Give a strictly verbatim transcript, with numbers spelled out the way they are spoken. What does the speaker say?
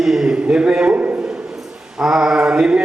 నిర్ణయం. ఆ నిర్ణయం.